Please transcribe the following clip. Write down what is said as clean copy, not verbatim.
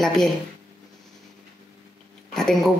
La piel. La tengo.